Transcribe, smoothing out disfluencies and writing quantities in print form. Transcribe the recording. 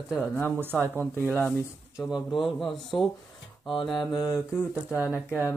Nem muszáj pont élelmiszer csomagról van szó, hanem küldtek el nekem.